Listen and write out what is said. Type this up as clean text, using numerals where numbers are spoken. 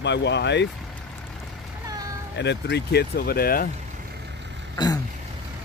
My wife. Hello. And the three kids over there.